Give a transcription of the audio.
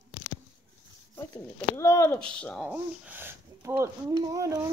I can make a lot of sounds, but I don't.